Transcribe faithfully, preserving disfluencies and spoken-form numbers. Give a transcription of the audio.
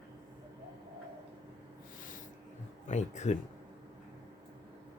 ไม่ขึ้น